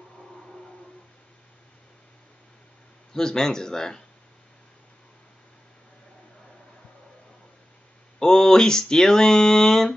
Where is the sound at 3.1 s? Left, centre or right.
Centre.